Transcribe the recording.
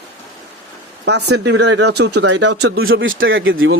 5 centimetre এটা হচ্ছে উচ্চতা। এটা হচ্ছে 220 টাকা কেজি।